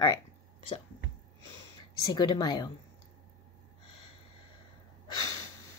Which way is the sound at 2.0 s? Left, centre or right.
Centre.